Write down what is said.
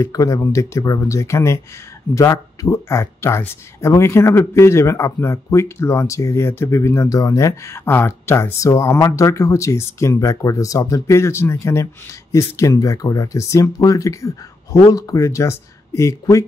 করুন এবং দেখতে পারবেন যে এখানে drug to add tiles, এবং এখানে আপনি পেয়ে যাবেন আপনার কুইক লঞ্চ এরিয়াতে বিভিন্ন ধরনের টাইলস। সো আমার দরকার হচ্ছে skin backward. So আপনি পেয়ে যাচ্ছেন এখানে স্কিন ব্যাকওয়ার্ড। সিম্পল এটাকে হোল্ড করে জাস্ট এই কুইক